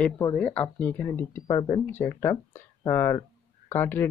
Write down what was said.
এরপরে আপনি এখানে দেখতে পারবেন যে একটা কার্ডের।